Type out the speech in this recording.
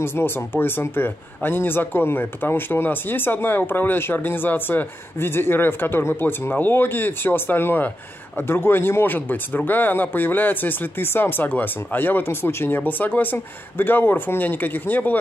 Взносам по СНТ, они незаконные, потому что у нас есть одна управляющая организация в виде РФ, в которой мы платим налоги, все остальное. Другое не может быть. Другая, она появляется, если ты сам согласен. А я в этом случае не был согласен. Договоров у меня никаких не было.